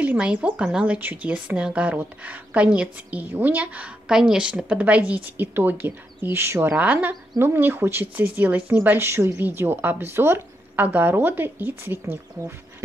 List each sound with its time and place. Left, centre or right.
0.0 s speech: centre